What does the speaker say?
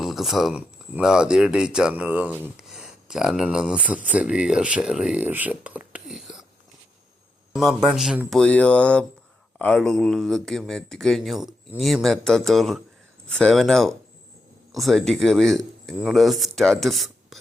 സ്വാഗതം. നിങ്ങൾ ആദ്യമായിട്ട് ഈ ചാനലൊന്ന് സബ്സ്ക്രൈബ് ചെയ്യുക, ഷെയർ ചെയ്യുക, സപ്പോർട്ട് ചെയ്യുക. ക്ഷേമ പെൻഷൻ ഭൂരിഭാഗം ആളുകളിലേക്കും എത്തിക്കഴിഞ്ഞു. ഇനിയും എത്താത്തവർ സേവന സൈറ്റിൽ കയറി നിങ്ങളുടെ സ്റ്റാറ്റസ്.